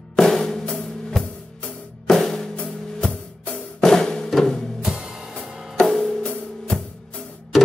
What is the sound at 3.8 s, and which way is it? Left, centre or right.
Music, centre.